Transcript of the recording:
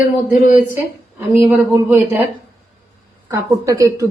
এর মধ্যে রয়েছে। আমি এবারে বলবো এটার কাপড়টাকে একটু।